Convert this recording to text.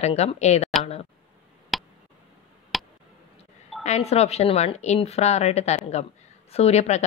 തരംഗം ഏതാണ്? Answer option 1 infrared തരംഗം. സൂര്യപ്രകാശ.